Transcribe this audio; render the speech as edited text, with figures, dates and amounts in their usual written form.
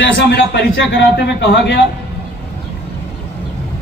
जैसा मेरा परिचय कराते हुए कहा गया।